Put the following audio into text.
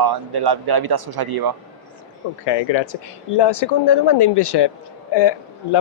della vita associativa. Ok, grazie. La seconda domanda invece è la